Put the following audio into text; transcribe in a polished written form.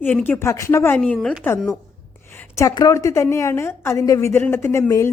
എനിക്ക് ഭക്ഷണപാനീയങ്ങൾ തന്നു. ചക്രവർത്തി തന്നെയാണ് അതിന്റെ വിതരണത്തിന്റെ മേൽ.